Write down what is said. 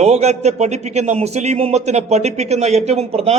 ലോകത്തെ പഠിപ്പിക്കുന്ന, മുസ്ലിം ഉമ്മത്തിനെ പഠിപ്പിക്കുന്ന ഏറ്റവും പ്രധാന.